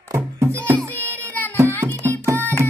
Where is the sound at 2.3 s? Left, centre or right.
Left.